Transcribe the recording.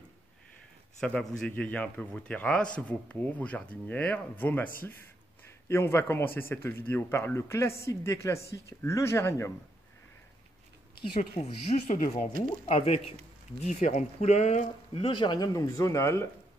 Ça va vous égayer un peu vos terrasses, vos pots, vos jardinières, vos massifs. Et on va commencer cette vidéo par le classique des classiques, le géranium, qui se trouve juste devant vous avec différentes couleurs. Le géranium donc zonal.